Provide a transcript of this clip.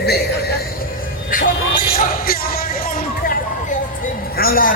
সত্যি সত্যি আমার কণ্ঠে আটকে আছে ভাঙা।